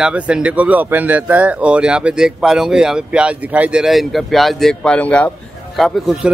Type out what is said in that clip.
यहाँ पे संडे को भी ओपन रहता है। और यहाँ पे देख पा रहे होंगे, यहाँ पे प्याज दिखाई दे रहा है, इनका प्याज देख पा रहे होंगे आप, काफ़ी खूबसूरत।